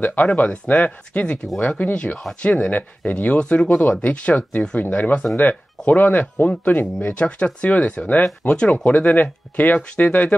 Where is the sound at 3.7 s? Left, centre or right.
Left.